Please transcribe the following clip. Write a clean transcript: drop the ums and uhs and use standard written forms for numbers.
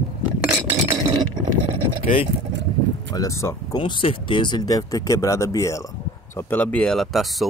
Ok? Olha só, com certeza ele deve ter quebrado a biela. Só pela biela tá solta.